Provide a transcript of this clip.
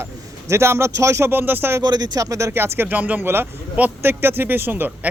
যেটা আমরা 650 টাকা করে দিচ্ছি আপনাদেরকে আজকের জমজমগুলা। প্রত্যেকটা থ্রি পিস সুন্দর।